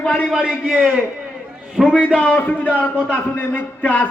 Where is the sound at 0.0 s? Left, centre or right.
Left.